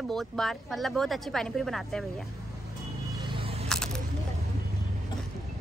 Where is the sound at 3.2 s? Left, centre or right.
Centre.